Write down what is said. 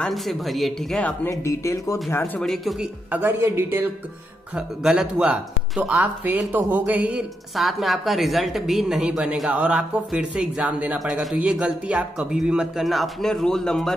से भरिए, ठीक है। अपने डिटेल को ध्यान से भरिए, क्योंकि अगर ये डिटेल गलत हुआ तो आप फेल तो हो गए ही, साथ में आपका रिजल्ट भी नहीं बनेगा और आपको फिर से एग्जाम देना पड़ेगा। तो ये गलती आप कभी भी मत करना। अपने रोल नंबर